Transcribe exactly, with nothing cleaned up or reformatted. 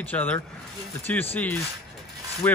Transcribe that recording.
Each other, the two C's.